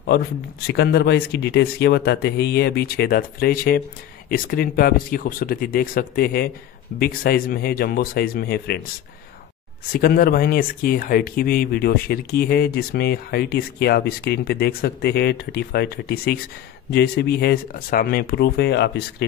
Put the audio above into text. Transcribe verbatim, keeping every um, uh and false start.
और सिकंदर भाई इसकी डिटेल्स ये बताते हैं, ये अभी छः दांत फ्रेश है। स्क्रीन पे आप इसकी खूबसूरती देख सकते हैं, बिग साइज़ में है, जंबो साइज़ में है। फ्रेंड्स, सिकंदर भाई ने इसकी हाइट की भी वीडियो शेयर की है, जिसमें हाइट इसकी आप स्क्रीन पे देख सकते हैं thirty five thirty six जैसे भी है, सामने प्रूफ है, आप स्क्रीन।